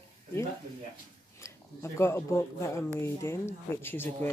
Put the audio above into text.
Yeah. I've got a book that I'm reading, which is a great.